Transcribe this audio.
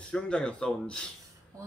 수영장에서 싸웠는지.